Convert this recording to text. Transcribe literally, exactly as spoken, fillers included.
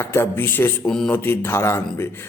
একটা বিশেষ উন্নতির ধারা আনবে।